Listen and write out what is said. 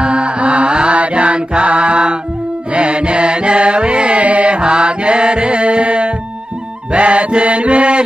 አዳንካ ለነነዌ ሀገር በትንብል።